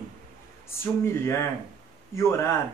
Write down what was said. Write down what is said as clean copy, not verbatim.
Se humilhar e orar.